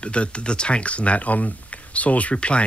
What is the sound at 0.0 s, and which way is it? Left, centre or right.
Speech, left.